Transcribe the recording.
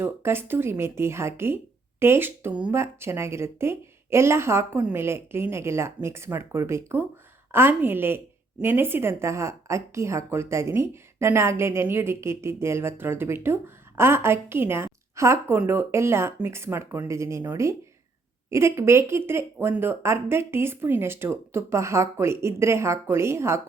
ಕಸ್ತೂರಿ ಮೇಥಿ ಹಾಕಿ, taste ತುಂಬ ಚೆನ್ನಾಗಿರುತ್ತೆ. ಎಲ್ಲ ಹಾಕ್ಕೊಂಡ್ಮೇಲೆ ಕ್ಲೀನಾಗೆಲ್ಲ ಮಿಕ್ಸ್ ಮಾಡಿಕೊಳ್ಬೇಕು. ಆಮೇಲೆ ನೆನೆಸಿದಂತಹ ಅಕ್ಕಿ ಹಾಕ್ಕೊಳ್ತಾ ಇದ್ದೀನಿ. ನಾನು ಆಗಲೇ ನೆನೆಯೋದಕ್ಕೆ ಇಟ್ಟಿದ್ದೆ ಅಲ್ವ ತೊಳೆದು ಬಿಟ್ಟು, ಆ ಅಕ್ಕಿನ ಹಾಕ್ಕೊಂಡು ಎಲ್ಲ ಮಿಕ್ಸ್ ಮಾಡ್ಕೊಂಡಿದ್ದೀನಿ ನೋಡಿ. ಇದಕ್ಕೆ ಬೇಕಿದ್ದರೆ ಒಂದು ಅರ್ಧ ಟೀ ಸ್ಪೂನಿನಷ್ಟು ತುಪ್ಪ ಹಾಕ್ಕೊಳ್ಳಿ, ಇದ್ದರೆ ಹಾಕ್ಕೊಳ್ಳಿ.